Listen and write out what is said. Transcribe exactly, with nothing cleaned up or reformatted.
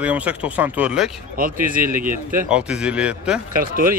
Degan bo'lsak, to'qson to'rtlik olti yuz ellik yetti olti yuz ellik yetti qirq to'rt.